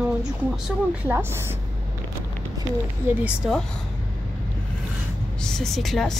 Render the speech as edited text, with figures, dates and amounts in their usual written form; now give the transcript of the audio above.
Du coup, en seconde classe, il y a des stores. Ça c'est classe.